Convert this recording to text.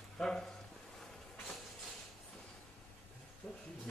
Tak?